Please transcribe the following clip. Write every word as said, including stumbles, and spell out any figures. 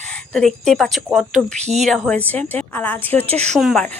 তো দেখতেই পাচ্ছ কত ভিড় হয়েছে। আর আজকে হচ্ছে সোমবার।